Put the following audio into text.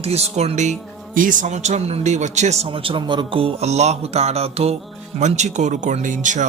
తీసుకోండి. ఈ సంవత్సరం నుండి వచ్చే సంవత్సరం వరకు అల్లాహు తాలాతో మంచి కోరుకోండి ఇన్షా.